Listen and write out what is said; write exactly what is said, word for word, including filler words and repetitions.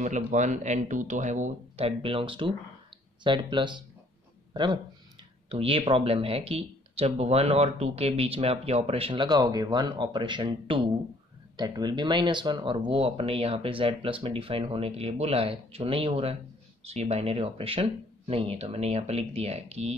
मतलब one and to तो है वो that belongs to Z plus, बराबर। तो ये प्रॉब्लम है कि जब वन और टू के बीच में आप ये ऑपरेशन लगाओगे, one operation two that will be minus one, और वो अपने यहाँ पे जेड प्लस में डिफाइन होने के लिए बोला है जो नहीं हो रहा है, सो ये बाइनरी ऑपरेशन नहीं है। तो मैंने यहाँ पे लिख दिया है कि।